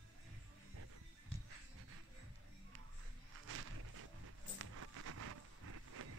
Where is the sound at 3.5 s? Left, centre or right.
Right.